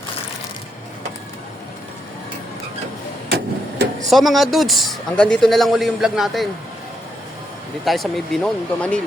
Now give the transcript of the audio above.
So mga dudes, hanggang dito na lang uli yung vlog natin. Hindi tayo sa may Binondo, Manila.